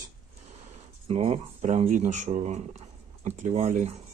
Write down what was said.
Но прям видно, что отливали.